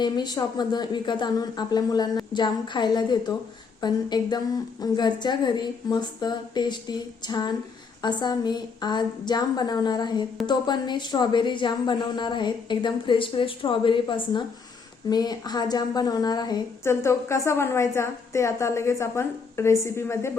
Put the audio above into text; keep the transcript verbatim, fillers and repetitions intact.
नेहमी शॉपमधून विकत आणून आपल्या मुलांना जाम खायला देतो, पण एकदम घरच्या घरी मस्त टेस्टी छान असा मी आज जाम बनवणार आहे. तो पण मी स्ट्रॉबेरी जाम बनवणार आहे. एकदम फ्रेश फ्रेश स्ट्रॉबेरीपासनं मी हा जाम बनवणार आहे. चल तो कसा बनवायचा ते आता लगेच आपण रेसिपीमध्ये.